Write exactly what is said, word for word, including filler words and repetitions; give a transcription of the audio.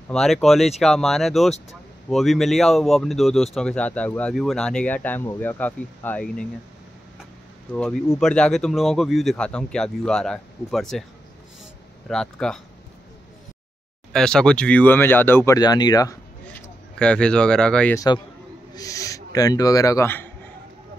हमारे कॉलेज का अमान है दोस्त, वो भी मिल गया और वो अपने दो दोस्तों के साथ आया हुआ है। अभी वो नहाने गया, टाइम हो गया काफ़ी, आया ही नहीं है। तो अभी ऊपर जाके तुम लोगों को व्यू दिखाता हूँ क्या व्यू आ रहा है ऊपर से रात का। ऐसा कुछ व्यू है, मैं ज़्यादा ऊपर जा नहीं रहा। कैफ़ेज़ वगैरह का ये सब, टेंट वगैरह का।